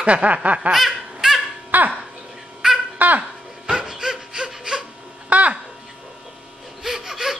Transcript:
Ah! Ah! Ah!